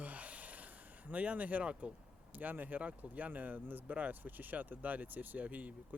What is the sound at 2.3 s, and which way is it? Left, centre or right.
Speech, right.